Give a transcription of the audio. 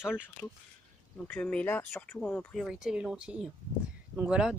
Sol surtout. Donc, mais là, surtout en priorité les lentilles. Donc voilà.